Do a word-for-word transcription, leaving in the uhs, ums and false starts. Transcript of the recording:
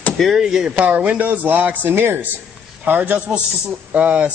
Here you get your power windows, locks, and mirrors. Power adjustable uh,